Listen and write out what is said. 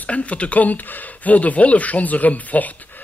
Äntwerte konnt, wor de Wollef schonns erëm fort.